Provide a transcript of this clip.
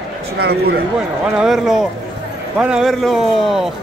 Es una locura. Y bueno, van a verlo.